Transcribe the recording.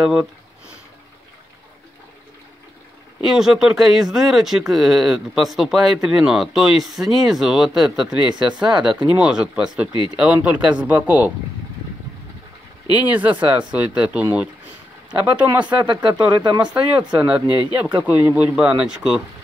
Вот. И уже только из дырочек поступает вино. То есть снизу вот этот весь осадок не может поступить, а он только с боков. И не засасывает эту муть. А потом остаток, который там остается на дне, я в какую-нибудь баночку.